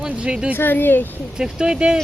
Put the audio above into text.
Вон вже йдуть. Це орехи. Це хто йде?